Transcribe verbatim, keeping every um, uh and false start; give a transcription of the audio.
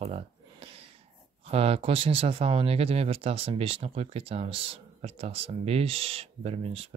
Qoladi. Ha, kosinus alfa o'rniga demak bir taqsim beshni qo'yib ketamiz. Bir taqsim besh, bir minus bir.